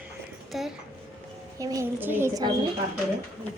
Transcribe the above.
तर हे ह्यांची हे चालू आहे.